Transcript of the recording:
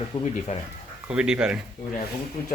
খুবই ডিফারেন্ট। খুবই ডিফারেন্ট। খুবই।